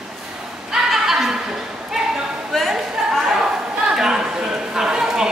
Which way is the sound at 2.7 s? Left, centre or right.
Centre.